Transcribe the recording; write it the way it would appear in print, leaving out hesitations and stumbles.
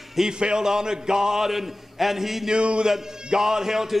He failed to honor God, and he knew that God held his